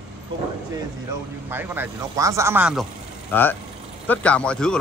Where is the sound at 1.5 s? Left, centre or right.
Centre.